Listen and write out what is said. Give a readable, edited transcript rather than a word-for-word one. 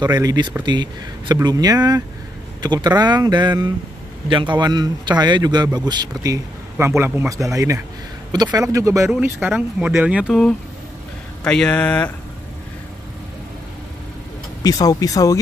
LED seperti sebelumnya, cukup terang dan jangkauan cahaya juga bagus seperti lampu-lampu Mazda lainnya. Untuk velg juga baru nih sekarang, modelnya tuh kayak pisau-pisau.